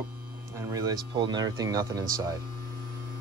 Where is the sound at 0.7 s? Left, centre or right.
Centre.